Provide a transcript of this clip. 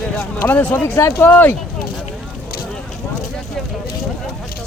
আমাদের শফিক সাহেব কই?